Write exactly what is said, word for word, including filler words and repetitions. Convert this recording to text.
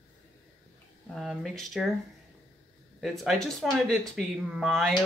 uh, mixture. It's I just wanted it to be mild.